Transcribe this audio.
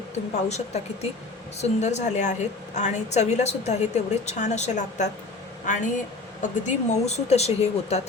तुम्ही पाहू शकता किती सुंदर झाले आहेत आणि चवीला सुद्धा हे तेवढे छान असे लागतात आणि अगदी मऊसूत असे हे होतात.